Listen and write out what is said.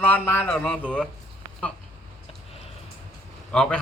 นอนมาแล้วเนาะตัว ออกไป